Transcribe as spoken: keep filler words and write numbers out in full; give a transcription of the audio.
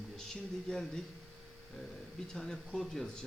Diye. Şimdi geldik, bir tane kod yazacağız.